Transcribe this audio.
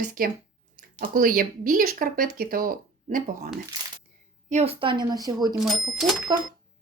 А коли є білі шкарпетки, то непогане. І остання на сьогодні моя покупка.